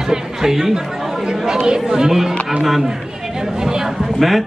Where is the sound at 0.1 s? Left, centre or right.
Centre.